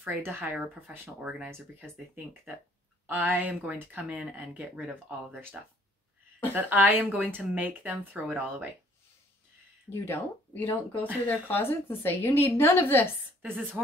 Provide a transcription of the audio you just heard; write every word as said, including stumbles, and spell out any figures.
Afraid to hire a professional organizer because they think that I am going to come in and get rid of all of their stuff. That I am going to make them throw it all away. You don't? You don't go through their closets and say, you need none of this. This is